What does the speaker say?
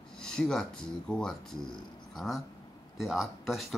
4月5月かなで会った人。